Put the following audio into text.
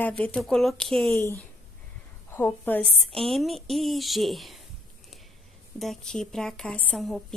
Gaveta eu coloquei roupas M e G. Daqui pra cá são roupinhas.